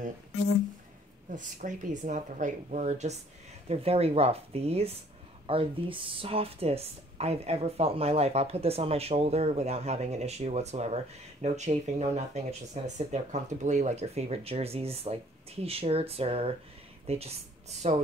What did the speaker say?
Scrapey is not the right word. Just, they're very rough. These are the softest I've ever felt in my life. I'll put this on my shoulder without having an issue whatsoever. No chafing, no nothing. It's just going to sit there comfortably like your favorite jerseys, like t-shirts, or they just so